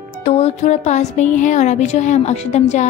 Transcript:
तो थोड़ा पास में ही है। और अभी जो है हम अक्षरधाम जा